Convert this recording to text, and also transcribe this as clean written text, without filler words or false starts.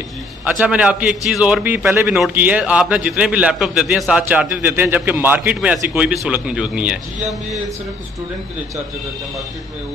अच्छा, मैंने आपकी एक चीज़ और भी पहले भी नोट की है, आपने जितने भी लैपटॉप देते हैं साथ चार्जर देते हैं, जबकि मार्केट में ऐसी कोई भी सहूलत मौजूद नहीं है। जी, हम ये सिर्फ स्टूडेंट के लिए चार्जर देते हैं, मार्केट में।